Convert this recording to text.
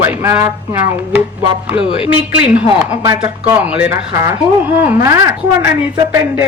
วยมากเงาวุบวับเลย มีกลิ่นหอมออกมาจากกล่องเลยนะคะ โอ้หอมมากคนอันนี้จะเป็น